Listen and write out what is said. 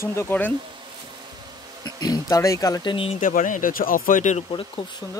পছন্দ করেন তারা এই কালারটা নিয়ে নিতে পারেন। এটা হচ্ছে অফ হোয়াইটের উপরে, খুব সুন্দর।